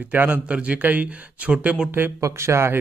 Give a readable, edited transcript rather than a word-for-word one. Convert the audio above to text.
त्यानंतर जे काही छोटे मोठे पक्ष आहेत.